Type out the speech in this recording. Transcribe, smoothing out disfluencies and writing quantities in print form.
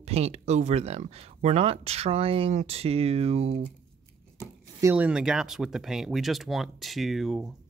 paint over them. We're not trying to fill in the gaps with the paint. We just want to